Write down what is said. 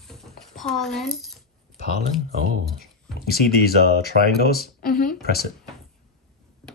Pollen. Pollen? Oh. You see these triangles? Mm-hmm. Press it.